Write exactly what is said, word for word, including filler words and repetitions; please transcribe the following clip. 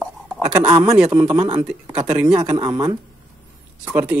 Akan aman ya teman-teman, anti kateringnya akan aman seperti